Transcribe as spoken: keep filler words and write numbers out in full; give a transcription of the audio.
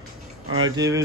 All right, David.